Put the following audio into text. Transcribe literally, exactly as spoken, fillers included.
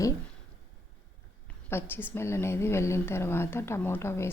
పచ్చి స్మెల్ అనేది వెళ్ళిన తర్వాత టమోటా వేసి.